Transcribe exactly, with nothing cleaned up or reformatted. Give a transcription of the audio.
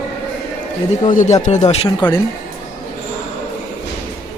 এদিকেও যদি আপনারা দর্শন করেন।